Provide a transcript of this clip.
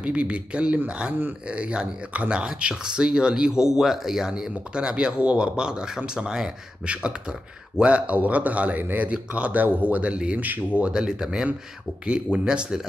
حبيبي بيتكلم عن يعني قناعات شخصية ليه هو، يعني مقتنع بيها هو وأربعة خمسة معاه مش أكتر، وأوردها على إن هي دي القاعدة وهو ده اللي يمشي وهو ده اللي تمام. okay، والناس للأسف.